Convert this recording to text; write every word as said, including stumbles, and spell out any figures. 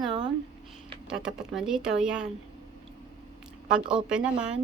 No? Tatapat mo dito, yan. Pag open naman,